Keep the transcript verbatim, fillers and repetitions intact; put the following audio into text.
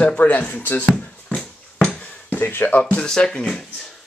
Separate entrances. Takes you up to the second units.